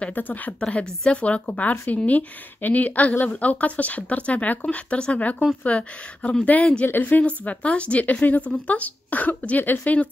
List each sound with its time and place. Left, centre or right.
0.1 s a woman's voice: left
0.6 s a woman's voice: left